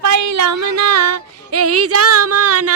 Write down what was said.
পাইলাম না এই জামানা।